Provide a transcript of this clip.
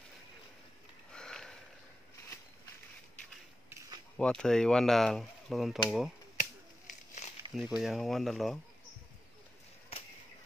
Wathwi wandal jotono tongo. Niko yang wandal o.